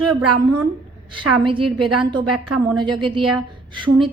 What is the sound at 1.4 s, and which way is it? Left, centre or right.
A woman's voice, right.